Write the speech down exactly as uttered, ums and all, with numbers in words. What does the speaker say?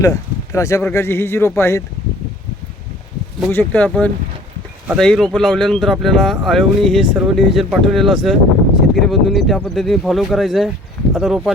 तर अशा प्रकारची ही जी रोपं आहेत, बघू शकतो आपण. आता ही रोपं लावल्यानंतर आपल्याला आळवणी हे सर्व नियोजन पाठवलेलं असं, शेतकरी बंधूंनी त्या पद्धतीने फॉलो करायचं आहे. आता रोपा.